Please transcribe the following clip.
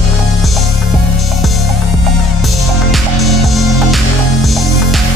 (no speech)